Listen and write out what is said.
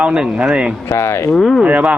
91นั่นเอง ใช่ เข้าใจป่ะ